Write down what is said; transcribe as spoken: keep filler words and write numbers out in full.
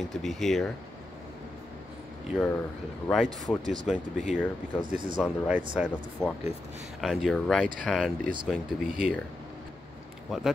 To be here. Your right foot is going to be here because this is on the right side of the forklift, and your right hand is going to be here. What that